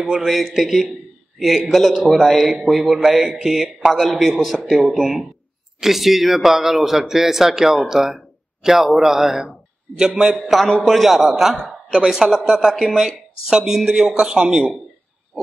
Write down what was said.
बोल रहे थे कि ये गलत हो रहा है, कोई बोल रहा है कि पागल भी हो सकते हो तुम। किस चीज में पागल हो सकते हैं? ऐसा क्या होता है, क्या हो रहा है? जब मैं प्राण ऊपर जा रहा था तब ऐसा लगता था कि मैं सब इंद्रियों का स्वामी हूँ।